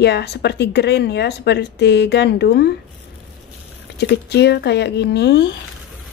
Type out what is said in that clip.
Ya, seperti grain ya, seperti gandum. Kecil-kecil kayak gini.